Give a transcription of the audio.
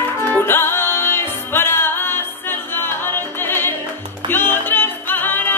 Una es para saludarte y otra es para.